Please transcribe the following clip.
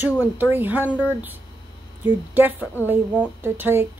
200 and 300s, you definitely want to take